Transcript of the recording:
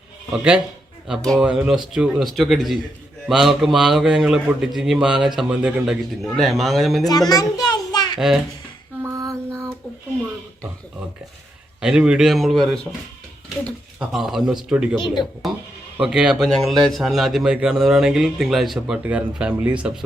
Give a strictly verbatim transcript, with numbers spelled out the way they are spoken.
Okay, അപ്പോൾ ഞങ്ങൾ നൊസ്റ്റു നൊസ്റ്റു ഒക്കെ അടിച്ച് മാങ്ങൊക്കെ മാങ്ങൊക്കെ ഞങ്ങൾ പൊട്ടിച്ച് ഇനി മാങ്ങ ചമ്മന്തിയൊക്കെ ഉണ്ടാക്കി തിന്നും അല്ലേ? മാങ്ങ ചമ്മന്തി എന്താ? ഏ? മാങ്ങ ഉപ്പുമുളക്. ഓക്കെ, അതിന്റെ വീഡിയോ നമ്മൾ വേറെ ദിവസം ആ നൊസ്റ്റു അടിക്കാൻ. ഓക്കെ, അപ്പോൾ ഞങ്ങളുടെ ചാനൽ ആദ്യമായി കാണുന്നവരാണെങ്കിൽ തിങ്കളാഴ്ച പാട്ടുകാരൻ ഫാമിലി സബ്സ്ക്രൈബ്.